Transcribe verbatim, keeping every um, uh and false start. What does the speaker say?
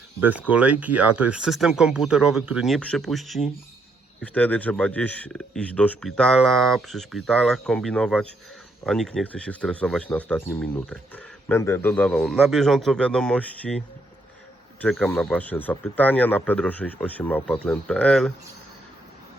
Bez kolejki, a to jest system komputerowy, który nie przepuści i wtedy trzeba gdzieś iść do szpitala, przy szpitalach kombinować, a nikt nie chce się stresować na ostatnią minutę. Będę dodawał na bieżąco wiadomości. Czekam na Wasze zapytania na pedro sześć osiem małpa tlen kropka p l.